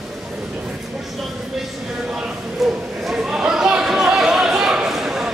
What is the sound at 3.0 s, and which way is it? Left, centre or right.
Chatter, centre.